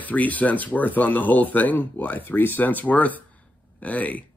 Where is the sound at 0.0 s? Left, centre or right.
Left.